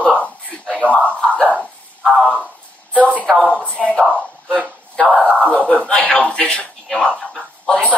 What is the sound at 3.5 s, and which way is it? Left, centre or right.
Speech, left.